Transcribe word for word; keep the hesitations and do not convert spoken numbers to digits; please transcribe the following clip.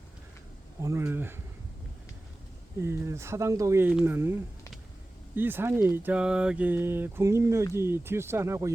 오늘 이 사당동에 있는 이 산이 저기 국립묘지 뒷산하고.